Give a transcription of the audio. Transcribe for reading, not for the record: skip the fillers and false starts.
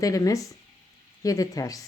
Modelimiz 7 ters.